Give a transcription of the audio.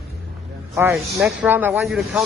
All right, next round, I want you to count.